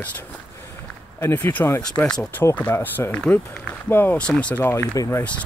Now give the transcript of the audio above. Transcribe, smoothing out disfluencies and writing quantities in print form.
And if you try and express or talk about a certain group, well, someone says, oh, you're being racist.